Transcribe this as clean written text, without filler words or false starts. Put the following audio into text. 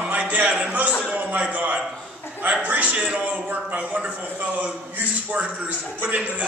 My dad, and most of all, my God. I appreciate all the work my wonderful fellow youth workers put into this.